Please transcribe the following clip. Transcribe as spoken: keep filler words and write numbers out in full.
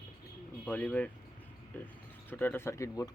ভলিউমের ছোটো একটা সার্কিট বোর্ড।